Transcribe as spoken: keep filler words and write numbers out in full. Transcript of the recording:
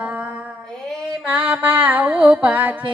એ મામા ઊભા છે.